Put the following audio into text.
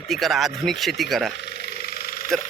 शेती करा, आधुनिक शेती करा. तर.